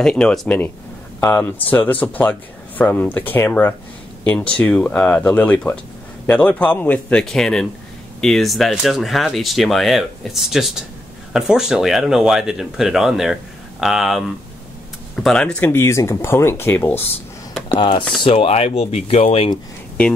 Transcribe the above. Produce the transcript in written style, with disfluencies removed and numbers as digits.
I think, no, it's mini. So this will plug from the camera into the Liliput. Now the only problem with the Canon is that it doesn't have HDMI out. It's just, unfortunately, I don't know why they didn't put it on there. But I'm just going to be using component cables. So I will be going